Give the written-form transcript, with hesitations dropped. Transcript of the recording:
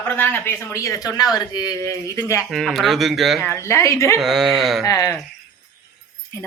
அப்புறம் தாங்க பேச முடியும். இதை சொன்னா அவருக்கு இதுங்க. அப்புறம் எதுங்க? நல்லா இது. ஆ.